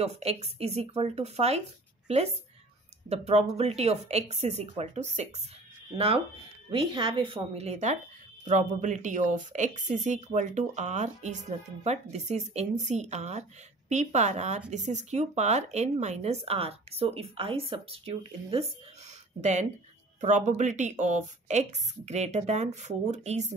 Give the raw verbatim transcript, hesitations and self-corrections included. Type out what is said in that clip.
Of x is equal to five plus the probability of x is equal to six. Now we have a formula that probability of x is equal to r is nothing but this is N C R, P power r, this is Q power n minus r. So if I substitute in this, then probability of x greater than four is